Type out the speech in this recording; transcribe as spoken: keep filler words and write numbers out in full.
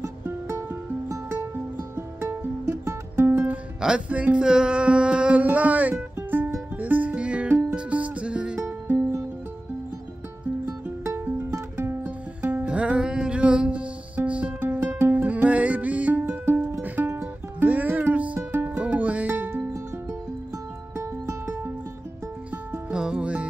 I think the light is here to stay, and just maybe there's a way, a way.